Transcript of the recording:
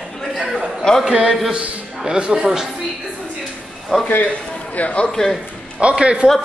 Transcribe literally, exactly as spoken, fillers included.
Okay, just, yeah, this is the first. Sweet, this one too. Okay, yeah, okay. Okay, four.